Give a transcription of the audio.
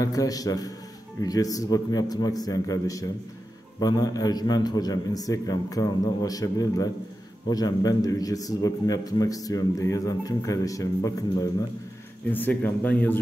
Arkadaşlar, ücretsiz bakım yaptırmak isteyen kardeşlerim bana Ercüment Hocam Instagram kanalından ulaşabilirler. Hocam ben de ücretsiz bakım yaptırmak istiyorum diye yazan tüm kardeşlerim bakımlarını Instagram'dan yazıyor.